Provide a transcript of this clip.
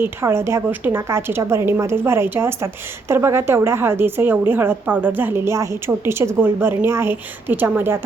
मीठ, हळद ह्या गोष्टी ना काचेच्या बरणीमध्येच भरायच्या असतात. तर बघा, तेवढ्या हळदीचं एवढी हळद पावडर झालेली आहे. छोटीशीच गोल बरणी आहे, तिच्यामध्ये आता.